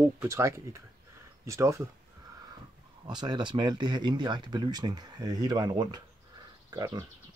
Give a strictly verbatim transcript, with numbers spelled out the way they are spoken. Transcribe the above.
Betræk i, i stoffet. Og så ellers med alt det her indirekte belysning øh, hele vejen rundt, gør den.